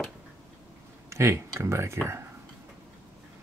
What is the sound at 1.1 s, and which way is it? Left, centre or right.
Speech, right.